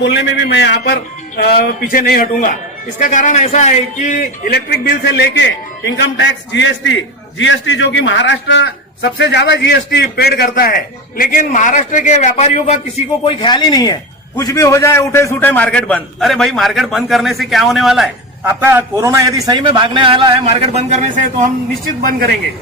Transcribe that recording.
बोलने में भी मैं यहाँ पर पीछे नहीं हटूंगा। इसका कारण ऐसा है कि इलेक्ट्रिक बिल से लेके income tax, GST जो कि महाराष्ट्र सबसे ज्यादा जीएसटी पेड करता है, लेकिन महाराष्ट्र के व्यापारियों का किसी को कोई ख्याल ही नहीं है। कुछ भी हो जाए, उठे सुठे मार्केट बंद। अरे भाई, मार्केट बंद करने से क्या होने वाला है? आपका कोरोना यदि सही में भागने वाला है मार्केट बंद करने से, तो हम निश्चित बंद करेंगे।